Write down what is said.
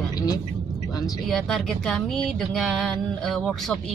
Ini, Bu Ansi. Ya, target kami dengan workshop.